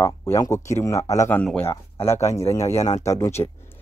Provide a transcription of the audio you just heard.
O y'an ko kiri min na, Ala ka nɔgɔya, Ala k'an yɛrɛ ɲɛ yan'an ta don cɛ.